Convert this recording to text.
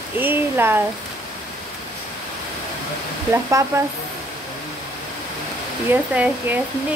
Y las papas. Y este es que es mi.